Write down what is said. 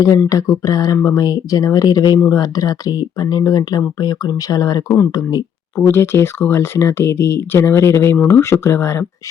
గంటకు ప్రారంభమై జనవరి 23 అర్ధరాత్రి 12:31 వరకు ఉంటుంది. పూజ చేసుకోవాల్సిన తేదీ జనవరి 23 శుక్రవారం.